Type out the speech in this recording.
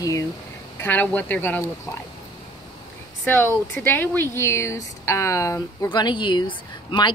You kind of what they're going to look like. So today we're going to use my